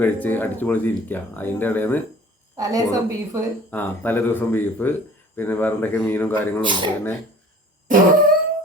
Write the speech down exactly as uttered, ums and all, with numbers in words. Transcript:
കഴിച്ച് അടിച്ചു പൊളിച്ചിരിക്കുക. അതിന്റെ ഇടയിൽ നിന്ന് തലേദിവസം ബീഫ്. ആ, തലേ ദിവസം ബീഫ്, പിന്നെ വേറെ എന്തൊക്കെ മീനും കാര്യങ്ങളും പിന്നെ.